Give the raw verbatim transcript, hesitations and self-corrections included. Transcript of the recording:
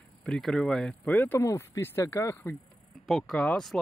Прикрывает. Поэтому в Пестяках пока, слава.